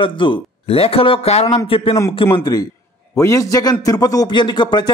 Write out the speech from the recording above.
రద్దు. లేఖలో కారణం చెప్పిన ముఖ్యమంత్రి. వైఎస్ జగన్ తిరుపతి ఉప ఎన్నిక ప్రచార.